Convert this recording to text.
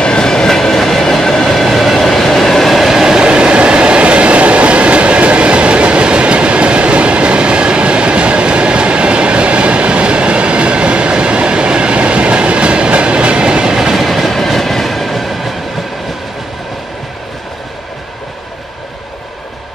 (no speech)